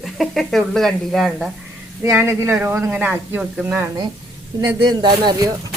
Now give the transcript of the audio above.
ഉള്ളു കണ്ടില്ല വേണ്ട. ഇത് ഞാനിതിൽ ഓരോന്നിങ്ങനെ ആക്കി വെക്കുന്നതാണ്. പിന്നെ ഇത് എന്താണെന്നറിയോ?